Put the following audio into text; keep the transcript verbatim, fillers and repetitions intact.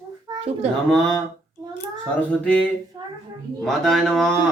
চুপ দাও। নম সরস্বতী মাতায় নমঃ।